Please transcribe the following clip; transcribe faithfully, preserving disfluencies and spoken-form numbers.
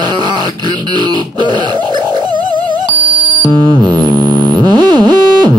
And I can do that.